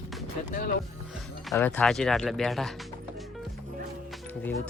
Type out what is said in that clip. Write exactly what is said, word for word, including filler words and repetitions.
હવે થાચીને આટલે બેઠા. વ્યૂ.